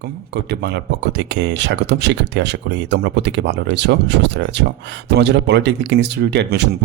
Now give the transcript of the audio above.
কোকটি বাংলার পক্ষ থেকে স্বাগতম। শিক্ষার্থী, আশা করি তোমরা প্রত্যেকে ভালো রয়েছো, সুস্থ রয়েছো। তোমরা যারা পলিটেকনিক ইনস্টিটিউটে অ্যাডমিশন